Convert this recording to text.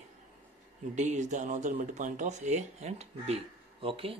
D is the another midpoint of A and B. Okay.